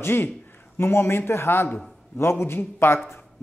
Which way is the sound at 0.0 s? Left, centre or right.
Left.